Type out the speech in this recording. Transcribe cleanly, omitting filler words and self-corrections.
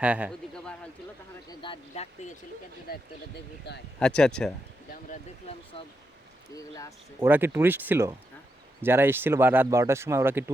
হ্যাঁ হ্যাঁ। ওদিকে বার হচ্ছিল, তাহারাকে ডাকতে গেছিল, কেটে দেখ তোরা দেখবি তাই। আচ্ছা আচ্ছা। যে আমরা দেখলাম সব এগুলো আসছে। ওরা কি টুরিস্ট ছিল? হ্যাঁ। যারা এসেছিল বা রাত 12টার সময়, ওরা কি?